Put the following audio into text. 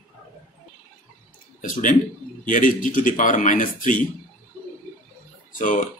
Student, here is d to the power minus 3. So